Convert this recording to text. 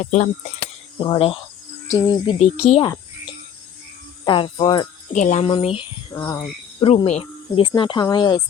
দেখলাম ঘরে টিভি দেখিয়া তারপর গেলাম আমি রুমে, বিছনা ঠামাইয়া।